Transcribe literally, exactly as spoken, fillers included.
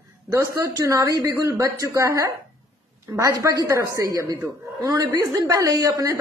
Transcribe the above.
दोस्तों, चुनावी बिगुल बज चुका है भाजपा की तरफ से ही। अभी तो उन्होंने बीस दिन पहले ही अपने।